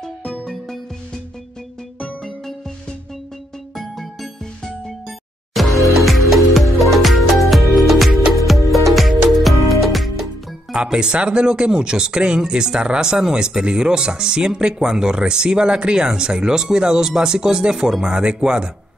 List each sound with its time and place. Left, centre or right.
0.0 s music: centre
3.7 s music: centre
10.8 s speech: right